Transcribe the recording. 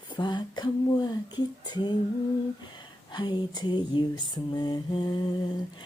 ฝากคำว่าคิดถึง ให้เธออยู่เสมอ